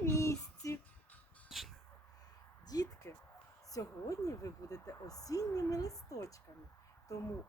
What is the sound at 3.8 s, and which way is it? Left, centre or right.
Speech, left.